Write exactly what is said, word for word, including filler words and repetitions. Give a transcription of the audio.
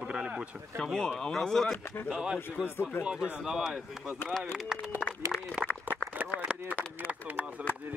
Играли бочу. Кого? А у нас Давайте похлопаем, давай, поздравили. И второе, третье место у нас разделили.